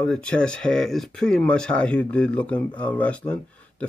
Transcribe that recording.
The chest hair is pretty much how he did look in wrestling. The